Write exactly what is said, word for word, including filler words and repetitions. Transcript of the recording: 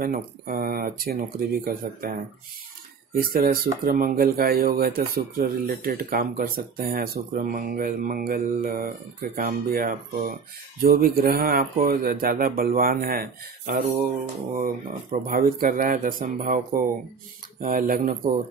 अच्छी नौकरी भी कर सकते हैं। इस तरह शुक्र मंगल का योग है तो शुक्र रिलेटेड काम कर सकते हैं। शुक्र मंगल मंगल के काम भी आप, जो भी ग्रह आपको ज़्यादा बलवान है और वो प्रभावित कर रहा है दसम भाव को, लग्न को।